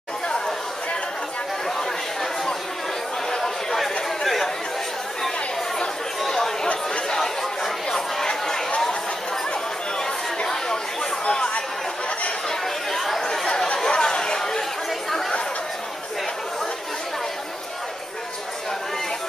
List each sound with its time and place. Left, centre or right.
3.3 s chatter: centre
5.8 s chatter: centre
10.4 s chatter: centre
12.4 s chatter: centre
13.5 s chatter: left; by 15.3 s centre